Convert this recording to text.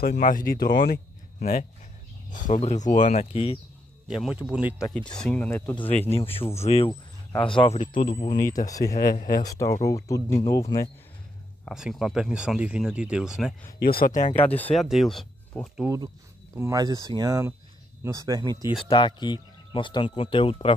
São imagens de drone, né? Sobrevoando aqui. E é muito bonito aqui de cima, né? Tudo verdinho, choveu, as árvores tudo bonita, se restaurou tudo de novo, né? Assim, com a permissão divina de Deus, né? E eu só tenho a agradecer a Deus por tudo, por mais esse ano, nos permitir estar aqui mostrando conteúdo para